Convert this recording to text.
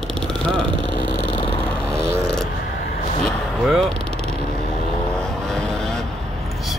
Huh. Well,